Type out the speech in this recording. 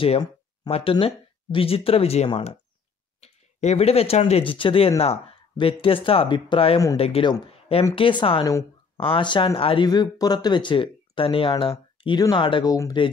വിജയം, മറ്റൊന്ന് വിചിത്ര വിജയമാണ്. എവിടെ വെച്ചാണ് രചിച്ചത് എന്ന വ്യത്യസ്ത അഭിപ്രായമുണ്ടെങ്കിലും MK Sanu ആശാൻ അരുവിപ്പുറത്ത് വെച്ച് തന്നെയാണ് ഇരു നാടകവും.